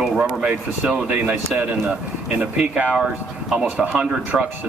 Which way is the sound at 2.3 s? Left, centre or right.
Right.